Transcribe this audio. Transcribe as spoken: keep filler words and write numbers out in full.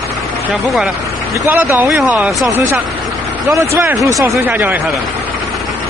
先不管了，你挂到档位哈，上升下，让它转的时候上升下降一下子。